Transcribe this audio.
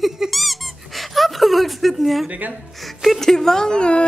Apa maksudnya? Gede kan? Gede banget.